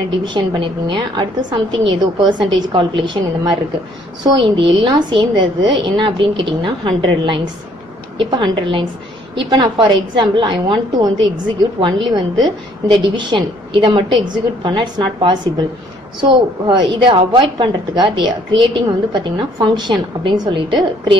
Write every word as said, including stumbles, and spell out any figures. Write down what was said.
Division பண்ணியிருக்கீங்க. அடுத்து something ஏதோ பர்சன்டேஜ் கால்குலேஷன் இந்த மாதிரி இருக்குது. ஸோ இந்த எல்லாம் சேர்ந்தது என்ன அப்படின்னு கேட்டிங்கன்னா ஹண்ட்ரட் லைன்ஸ். இப்போ ஹண்ட்ரட் லைன்ஸ். இப்போ நான் for example I want to வந்து எக்ஸிக்யூட் ஒன்லி வந்து இந்த டிவிஷன், இதை மட்டும் எக்ஸிக்யூட் பண்ணால் it's not possible. So இதை அவாய்ட் பண்ணுறதுக்காக கிரியேட்டிங் வந்து பார்த்தீங்கன்னா ஃபங்க்ஷன் அப்படின்னு சொல்லிட்டு கிரியேட்.